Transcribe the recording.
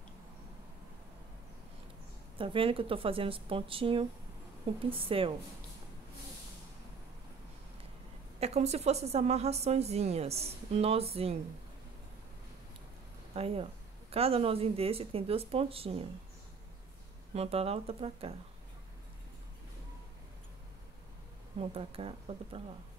Tá vendo que eu tô fazendo os pontinhos com pincel? É como se fossem as amarraçõezinhas, um nozinho. Aí, ó, cada nozinho desse tem duas pontinhas. Uma pra lá, outra pra cá. Uma pra cá, outra pra lá.